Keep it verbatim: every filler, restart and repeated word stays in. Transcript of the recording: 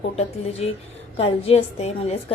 पोटातली जी काळजी असते म्हणजेच.